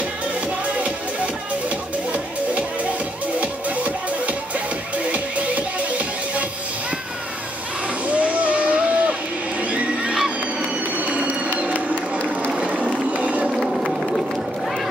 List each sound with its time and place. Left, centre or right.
0.7 s music: right
3.3 s music: right
8.1 s a sound: right
9.6 s neigh: right
11.0 s music: right
12.5 s a sound: right
12.9 s run: right
13.5 s vehicle: centre